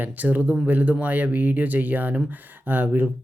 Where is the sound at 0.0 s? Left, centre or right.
Right.